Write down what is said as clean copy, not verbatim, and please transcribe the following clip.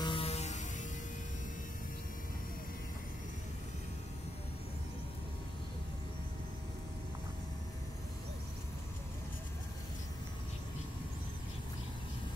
(no speech)